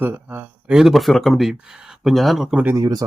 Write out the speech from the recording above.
ഏത് perfume recommend ചെയ്യും? അപ്പോൾ ഞാൻ റെക്കമെൻഡ് ചെയ്യുന്ന ഈ ഒരു